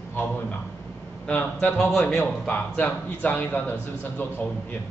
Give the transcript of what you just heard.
PowerPoint 嘛。那在 PowerPoint 里面，我们把这样一张一张的，是不是称作投影片？